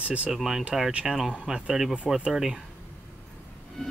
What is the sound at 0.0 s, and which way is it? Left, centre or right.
Speech, right.